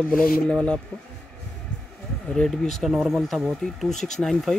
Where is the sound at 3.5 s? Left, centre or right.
Centre.